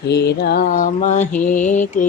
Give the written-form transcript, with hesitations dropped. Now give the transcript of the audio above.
హే Rama హే.